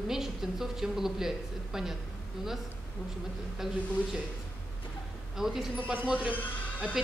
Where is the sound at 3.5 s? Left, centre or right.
Centre.